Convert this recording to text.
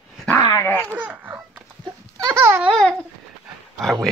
I will.